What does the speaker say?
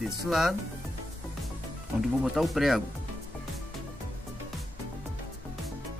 Desse lado, onde eu vou botar o prego.